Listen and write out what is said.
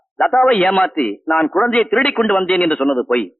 லதாவை ஏமாற்றி நான் குழந்தையை திருடிக் கொண்டு வந்தேன் என்று சொன்னது பொய்.